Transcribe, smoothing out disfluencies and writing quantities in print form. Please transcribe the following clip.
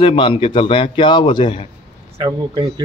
मान के चल रहे हैं, क्या वजह है? सब वो कहीं।